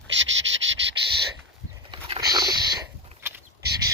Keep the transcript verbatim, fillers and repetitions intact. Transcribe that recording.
Кш-кш-кш-кш-кш. Кш.